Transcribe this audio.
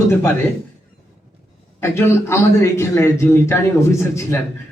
হতে পারে একজন আমাদের এই খেলায় যিনি রিটার্নিং অফিসার ছিলেন।